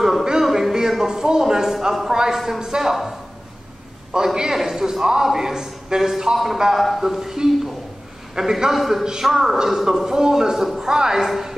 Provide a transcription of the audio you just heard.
To a building being the fullness of Christ himself? Well, again, it's just obvious that it's talking about the people. And because the church is the fullness of Christ,